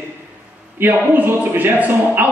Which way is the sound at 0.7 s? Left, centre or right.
Right.